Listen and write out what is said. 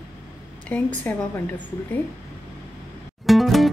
Thanks, have a wonderful day.